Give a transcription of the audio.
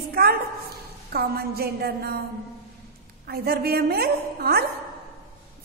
Called common gender noun. Either be a male or